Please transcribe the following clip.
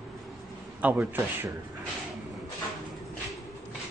Our treasure.